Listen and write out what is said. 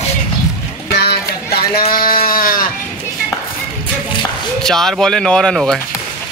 4 बॉले 9 रन हो गए।